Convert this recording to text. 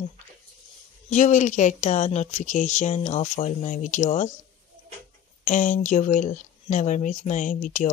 You will get the notification of all my videos and you will never miss my video.